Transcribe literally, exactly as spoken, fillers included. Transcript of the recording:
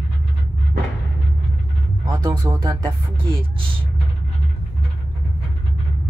Ó, tão soltando até foguete.